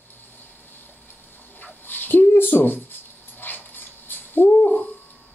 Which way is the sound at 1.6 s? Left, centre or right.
Left.